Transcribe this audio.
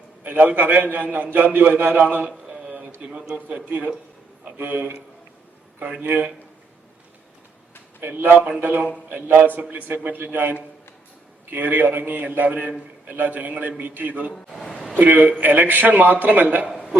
എല്ലാവർക്കും അറിയാം, ഞാൻ 5-ാം തീയതി വൈകുന്നേരമാണ് തിരുവനന്തപുരത്ത് എത്തിയത്. അത് കഴിഞ്ഞ് എല്ലാ മണ്ഡലവും എല്ലാ അസംബ്ലി സെഗ്മെന്റിലും ഞാൻ കയറി ഇറങ്ങി എല്ലാവരെയും എല്ലാ ജനങ്ങളെയും മീറ്റ് ചെയ്ത്. ഒരു എലക്ഷൻ മാത്രമല്ല.